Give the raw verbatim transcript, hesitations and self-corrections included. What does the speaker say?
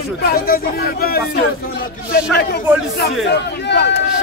Paske chak polisye.